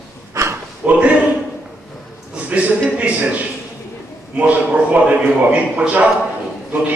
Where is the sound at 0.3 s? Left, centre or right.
Right.